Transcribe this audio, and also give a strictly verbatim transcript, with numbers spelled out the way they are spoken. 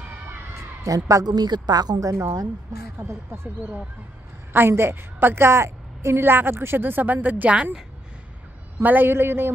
Yan, pag umikot pa akong ganon, makakabalik pa siguro ako. Ah, hindi. Pagka inilakad ko siya dun sa banda dyan, malayo-layo na yung